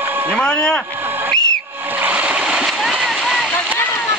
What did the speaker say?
Внимание!